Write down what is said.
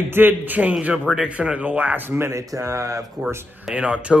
I did change the prediction at the last minute, of course, in October.